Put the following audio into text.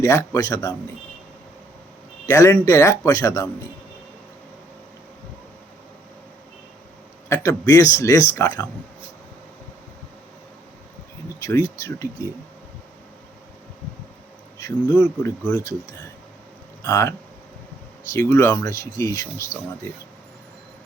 এক পয়সা দাম নেই, ট্যালেন্টের এক পয়সা দাম নেই। একটা বেসলেস কাঠামো। কিন্তু চরিত্রটিকে সুন্দর করে গড়ে তুলতে হয়, আর সেগুলো আমরা শিখি এই সমস্ত আমাদের।